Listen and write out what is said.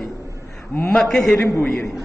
Ma ka helin buu yidhi.